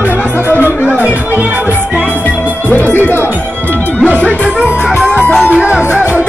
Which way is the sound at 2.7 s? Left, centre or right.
Left.